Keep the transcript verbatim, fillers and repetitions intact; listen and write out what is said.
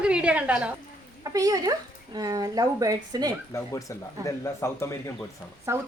Video കണ്ടാലോ? അപ്പൊ ഈ ഒരു ലവ് ബേർഡ്സിനെ ലവ് ബേർഡ്സ് അല്ല, ഇതെല്ലാം south American birds ആണ്. സൗത്ത്.